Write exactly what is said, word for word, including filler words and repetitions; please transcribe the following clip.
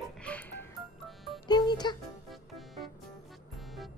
레옹이 자.